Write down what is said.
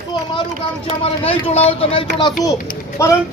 અમારું કામ છે, અમારે નહીં જોડાવો તો નહીં જોડાશું, પરંતુ.